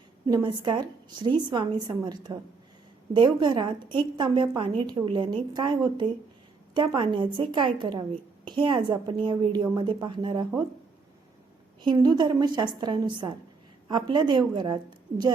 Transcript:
नमस्कार, श्री स्वामी समर्थ. देवघरात एक तांब्या पाणी ठेवल्याने काय होते, त्या पाण्याचे काय करावे, हे आज आपण या व्हिडिओमध्ये पाहणार आहोत. हिंदू धर्मशास्त्रानुसार आपल्या देवघरात.